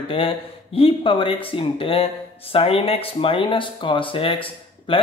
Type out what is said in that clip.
E power x into sin x minus cos x.